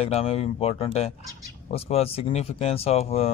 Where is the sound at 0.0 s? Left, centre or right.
Left.